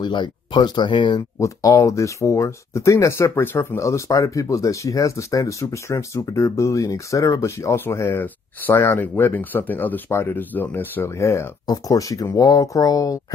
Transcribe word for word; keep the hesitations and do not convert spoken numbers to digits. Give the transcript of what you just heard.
Like punched her hand with all of this force. The thing that separates her from the other spider people is that she has the standard super strength, super durability, and et cetera, but she also has psionic webbing, something other spiders don't necessarily have. Of course, she can wall crawl.